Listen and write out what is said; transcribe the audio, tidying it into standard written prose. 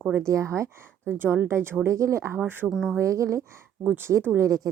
করে দেওয়া হয়। তো জলটা ঝরে গেলে আবার শুকনো হয়ে গেলে গুছিয়ে তুলে রেখে।